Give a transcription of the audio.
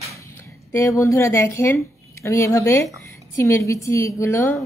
তো বন্ধুরা দেখেন, আমি এভাবে সিমের বিচিগুলো